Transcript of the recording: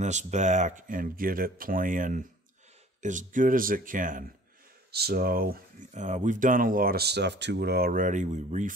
This back and get it playing as good as it can. So we've done a lot of stuff to it already. We